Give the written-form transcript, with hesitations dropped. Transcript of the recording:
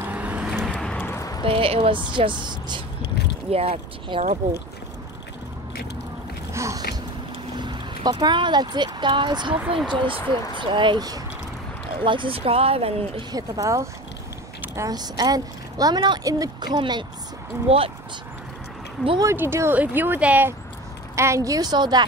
But it was just, yeah, terrible. But for now, that's it, guys. Hopefully you enjoyed this video today. Like, subscribe, and hit the bell. Yes, and let me know in the comments what would you do if you were there and you saw that.